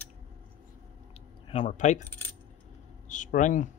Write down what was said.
Hammer pipe, spring.